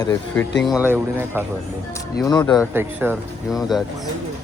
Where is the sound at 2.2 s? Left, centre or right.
Centre.